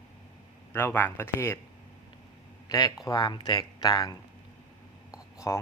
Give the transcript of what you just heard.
ระหว่างประเทศ และความแตกต่าง ของ